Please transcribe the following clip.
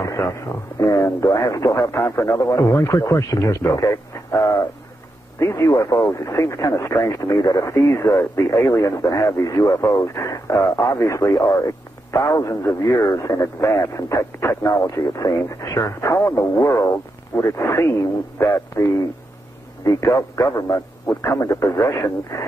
Stuff. So. And do I still have time for another one? One quick question, yes, Bill. Okay. These UFOs, it seems kind of strange to me that if these, the aliens that have these UFOs, obviously are thousands of years in advance in technology, it seems. Sure. How in the world would it seem that the government would come into possession